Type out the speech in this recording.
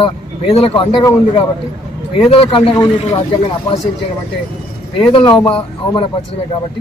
పేదలకు అండగా ఉంది కాబట్టి పేదలకు అండగా ఉండేటువంటి రాజ్యాంగాన్ని అపహాస్యం చేయడం అంటే పేదలను అవమానపరచడమే కాబట్టి.